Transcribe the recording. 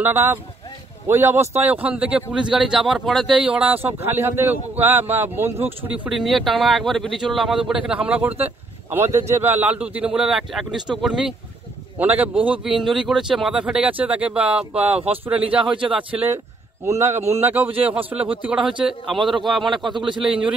ওনারা ওই অবস্থায় ওখান থেকে পুলিশ গাড়ি যাবার পরেতেই ওরা সব খালি হাতে বন্দুক ছুরি ফুড়ি নিয়ে টানা একবারে বেরিয়ে চললো আমাদের উপরে এখানে হামলা করতে। আমাদের যে লালটু তৃণমূলের একনিষ্ঠ কর্মী, ওনাকে বহু ইনজুরি করেছে, মাথা ফেটে গেছে, তাকে হসপিটালে নিয়ে যাওয়া হয়েছে। তার ছেলে মুন্নাকেও যে হসপিটালে ভর্তি করা হয়েছে। আমাদেরও মানে কতগুলো ছেলে ইনজুরি।